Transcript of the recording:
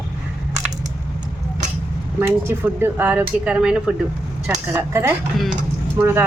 మంచి ఫుడ్, ఆరోగ్యకరమైన ఫుడ్ చక్కగా కదా. మునగా.